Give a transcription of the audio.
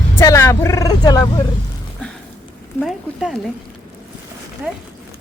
चला भुर्र, चला भुर्र. बाळ कुठं आले? काय?